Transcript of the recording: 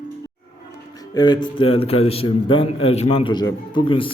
Evet değerli kardeşlerim, ben Ercüment Hoca. Bugün